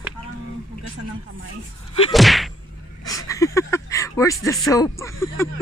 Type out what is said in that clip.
Parang hugasan ng kamay. Where's the soap?